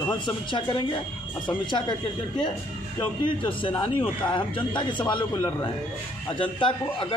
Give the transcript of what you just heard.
गहन समीक्षा करेंगे और समीक्षा करके, क्योंकि जो सेनानी होता है, हम जनता के सवालों को लड़ रहे हैं और जनता को अगर।